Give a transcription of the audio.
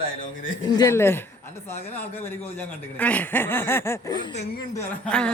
ഇന്ത്യല്ലേ? അന്റെ സകല ആൾക്കാർ വരികോ ഞാൻ കണ്ടിക്കണേ. ഒരു തെങ്ങുണ്ട്.